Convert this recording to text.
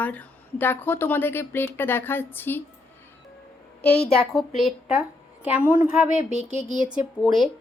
আর দেখো তোমাদেরকে প্লেটটা দেখাচ্ছি, এই দেখো প্লেটটা কেমনভাবে বেঁকে গিয়েছে পড়ে।